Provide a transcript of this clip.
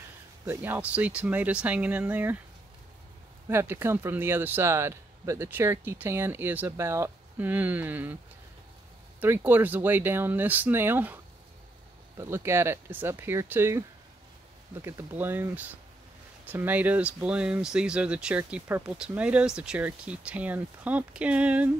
But y'all see tomatoes hanging in there? We have to come from the other side. But the Cherokee Tan is about 3/4 of the way down this now. But look at it. It's up here too. Look at the blooms. Tomatoes, blooms. These are the Cherokee purple tomatoes, the Cherokee tan pumpkin.